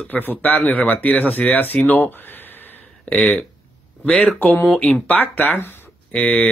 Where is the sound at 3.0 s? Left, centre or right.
Left.